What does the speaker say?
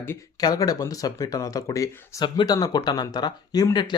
ಕೆಳಗಡೆ ಬಂದು ಸಬ್ಮಿಟ್ ಅನ್ನೋದ ಕೊಡಿ. ಸಬ್ಮಿಟನ್ನು ಕೊಟ್ಟ ನಂತರ ಇಮಿಡಿಯೇಟ್ಲಿ.